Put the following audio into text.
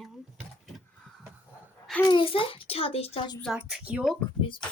Her neyse, kağıda ihtiyacımız artık yok. Biz